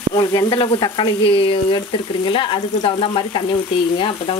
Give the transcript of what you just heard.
உங்களுக்கு எந்த அளவுக்கு தக்காளி எடுத்துருக்குறீங்களோ அதுக்கு தகுந்த மாதிரி தண்ணி ஊற்றிக்கிங்க. அப்போ தான்.